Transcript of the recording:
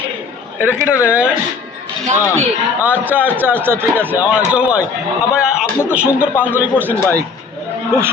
এটা কেটে রে? হ্যাঁ। আচ্ছা আচ্ছা আচ্ছা, ঠিক আছে। আমার জো ভাই, ভাই আপনি তো সুন্দর পাঞ্জাবি পরছেন ভাই, খুব।